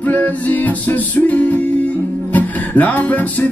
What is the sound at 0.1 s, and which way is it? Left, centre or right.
Music, left.